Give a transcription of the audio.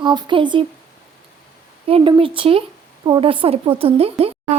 Half KG ఎండుమిర్చి powder సరిపోతుంది.